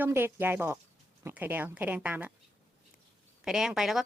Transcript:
มเด็กยายบอกไข่แดงไข่แดงตามแล้ว ไข่แดงไปแล้วก็